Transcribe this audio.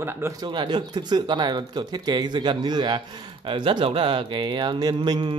Nói chung là được, thực sự con này kiểu thiết kế gần như là rất giống là cái liên minh.